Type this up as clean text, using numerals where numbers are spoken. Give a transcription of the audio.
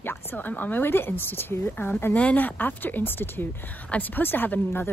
Yeah, so I'm on my way to Institute, and then after Institute, I'm supposed to have another